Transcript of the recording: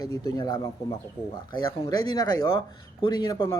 Dito niya lamang po makukuha. Kaya kung ready na kayo, kunin niyo na po mga